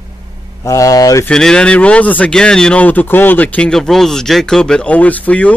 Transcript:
If you need any roses, again, you know who to call, the King of Roses, Jacob, at Always For You.